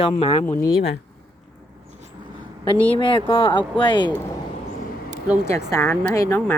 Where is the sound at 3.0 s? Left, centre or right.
Left.